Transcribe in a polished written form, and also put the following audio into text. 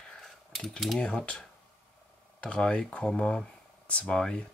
Die Klinge hat 3,2.